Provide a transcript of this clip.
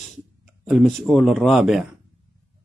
المسؤول الرابع.